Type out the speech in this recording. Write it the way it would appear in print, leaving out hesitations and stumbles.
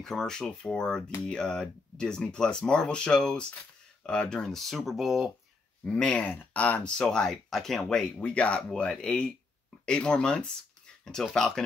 Commercial for the Disney Plus Marvel shows during the Super Bowl. Man, I'm so hyped. I can't wait. We got, what, eight more months until Falcon.